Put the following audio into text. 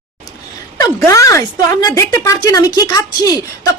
তো গাইস, তো আপনারা দেখতে পারছেন আমি কি খাচ্ছি। তো।